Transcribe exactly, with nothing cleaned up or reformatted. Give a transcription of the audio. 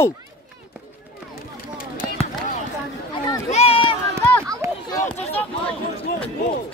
Nema gol!